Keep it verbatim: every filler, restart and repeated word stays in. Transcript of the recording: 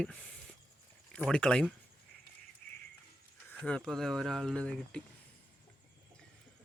ഓടിക്കളയും. അപ്പോൾ അത് ഒരാളിനെ കിട്ടി.